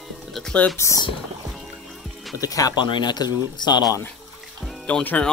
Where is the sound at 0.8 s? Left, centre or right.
Left.